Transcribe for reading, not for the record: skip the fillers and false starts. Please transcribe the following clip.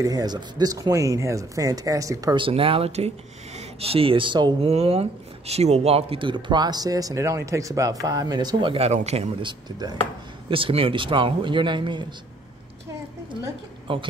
This queen has a fantastic personality. She is so warm. She will walk you through the process, and it only takes about 5 minutes. Who I got on camera today? This Community Strong. Who and your name is? Kathy Luckett. Okay.